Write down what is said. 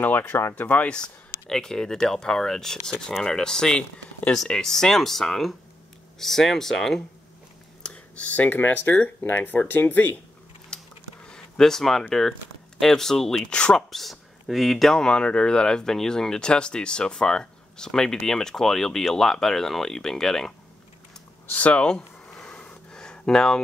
Electronic device, aka the Dell PowerEdge 1600SC, is a Samsung SyncMaster 914V. This monitor absolutely trumps the Dell monitor that I've been using to test these so far, so maybe the image quality will be a lot better than what you've been getting. So, now I'm